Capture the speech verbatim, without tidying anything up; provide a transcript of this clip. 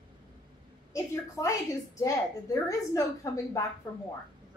If your client is dead, there is no coming back for more.